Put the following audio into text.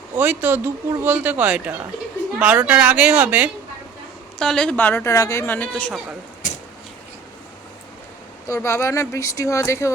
ওই তো দুপুর বলতে কয়টা, 12টার আগেই হবে। তাহলে 12টার আগেই মানে তো সকাল। তোর বাবা না বৃষ্টি হওয়া দেখে।